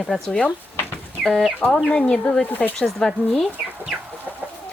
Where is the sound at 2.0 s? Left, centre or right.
Centre.